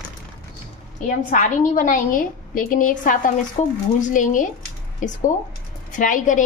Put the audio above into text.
ये हम सारी नहीं बनाएंगे, लेकिन एक साथ हम इसको भूंज लेंगे, इसको फ्राई करेंगे।